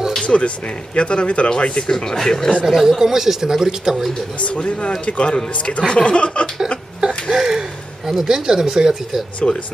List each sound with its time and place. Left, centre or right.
0.2 s a sound: left
0.9 s speech: left
2.6 s speech: centre
4.4 s speech: left
7.3 s a sound: centre
8.1 s speech: centre
9.4 s speech: centre